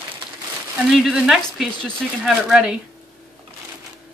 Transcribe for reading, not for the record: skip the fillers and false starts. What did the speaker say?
And then you do the next piece just so you can have it ready.